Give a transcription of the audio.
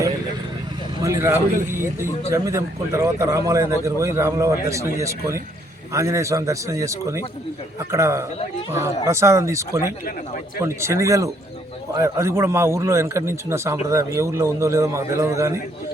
మళ్ళీ ఈ జమ్మి తెంపుకున్న తర్వాత రామాలయం దగ్గర పోయి రాములవారి దర్శనం చేసుకొని, ఆంజనేయ స్వామి దర్శనం చేసుకొని, అక్కడ ప్రసాదం తీసుకొని కొన్ని శనగలు, అది కూడా మా ఊర్లో వెనకటి నుంచి ఉన్న సాంప్రదాయం, ఏ ఊర్లో ఉందో లేదో మాకు తెలియదు కానీ.